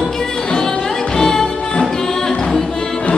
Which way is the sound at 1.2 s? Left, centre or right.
Centre.